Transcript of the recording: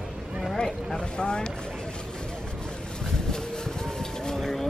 All right, have a 5.